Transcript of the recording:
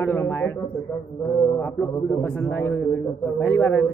रामायण। तो आप लोग को वीडियो पसंद आई हो, वीडियो पर पहली बार आए तो।